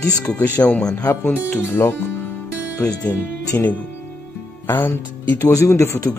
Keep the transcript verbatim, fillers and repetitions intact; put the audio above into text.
This Caucasian woman happened to block President Tinubu, and it was even the photographer.